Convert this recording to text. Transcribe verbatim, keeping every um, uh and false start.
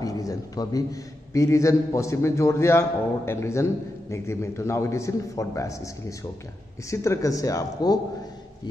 P region. तो अभी P region positive में जोड़ दिया और N region negative में, तो now it is in forward bias, इसके लिए शो किया। इसी तरह से आपको।